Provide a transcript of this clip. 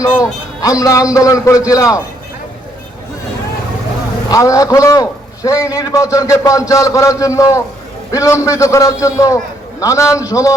আমরা আন্দোলন করেছিলাম। আর এখনো সেই নির্বাচনকে বানচাল করার জন্য, বিলম্বিত করার জন্য নানান সময়।